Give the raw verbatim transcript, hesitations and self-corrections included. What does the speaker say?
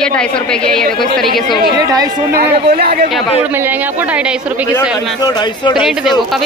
ये ढाई सौ रुपए की है, ये देखो इस तरीके से होगी। ये ढाई सौ में है। क्या बात, मिल जाएंगे आपको ढाई ढाई सौ रुपए की सेल में। प्रिंट देखो कभी।